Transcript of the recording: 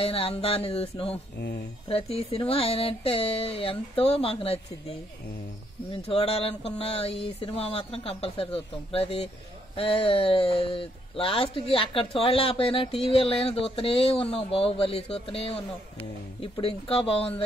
ఆయన అందాన్ని చూసినాం. ప్రతి సినిమా ఆయన అంటే ఎంతో మాకు నచ్చింది. మేము చూడాలనుకున్న ఈ సినిమా మాత్రం కంపల్సరీ చూస్తాం. ప్రతి లాస్ట్కి అక్కడ చూడలేకపోయినా టీవీలో అయినా చూస్తూనే ఉన్నాం, బాహుబలి చూస్తూనే ఉన్నాం. ఇప్పుడు ఇంకా బాగుంది.